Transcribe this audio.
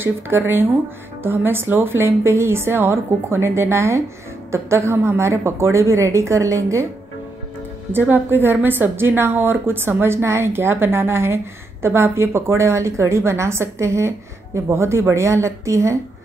Shift कर रही हूँ। तो हमें स्लो फ्लेम पे ही इसे और कुक होने देना है। तब तक हम हमारे पकोड़े भी रेडी कर लेंगे। जब आपके घर में सब्जी ना हो और कुछ समझ ना आए क्या बनाना है, तब आप ये पकोड़े वाली कढ़ी बना सकते हैं। ये बहुत ही बढ़िया लगती है।